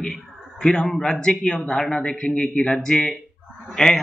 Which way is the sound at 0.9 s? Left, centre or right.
Centre.